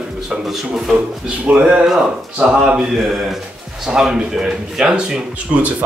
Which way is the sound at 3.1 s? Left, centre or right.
Centre.